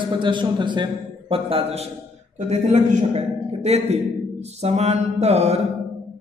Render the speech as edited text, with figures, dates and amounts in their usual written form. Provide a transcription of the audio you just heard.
50 શું થશે? વધતા જશે. તો તેથી લખી શકાય કે તેથી સમાંતર.